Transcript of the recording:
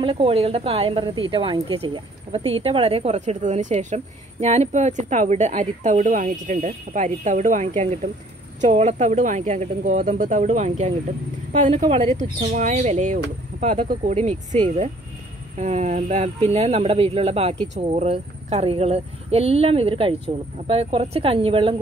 നമ്മൾ കോഴികളുടെ പ്രായം പറഞ്ഞ് തീറ്റ വാങ്ങിക്കുക ചെയ്യാം. അപ്പോൾ തീറ്റ വളരെ കുറച്ചെടുത്തതിന് ശേഷം ഞാനിപ്പോൾ ഇച്ചിരി തവിട്, അരിത്തവിട് വാങ്ങിച്ചിട്ടുണ്ട്. അപ്പോൾ അരിത്തവിട് വാങ്ങിക്കാൻ കിട്ടും, ചോളത്തവിട് വാങ്ങിക്കാൻ കിട്ടും, ഗോതമ്പ് തവിട് വാങ്ങിക്കാൻ കിട്ടും. അപ്പോൾ അതിനൊക്കെ വളരെ തുച്ഛമായ വിലയേ ഉള്ളൂ. അപ്പോൾ അതൊക്കെ കൂടി മിക്സ് ചെയ്ത് പിന്നെ നമ്മുടെ വീട്ടിലുള്ള ബാക്കി ചോറ്, കറികൾ എല്ലാം ഇവർ കഴിച്ചോളും. അപ്പോൾ കുറച്ച് കഞ്ഞിവെള്ളം.